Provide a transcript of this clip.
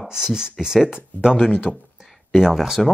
6 et 7 d'un demi-ton. Et inversement,